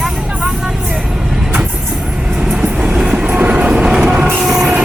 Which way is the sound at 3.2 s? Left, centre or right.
Right.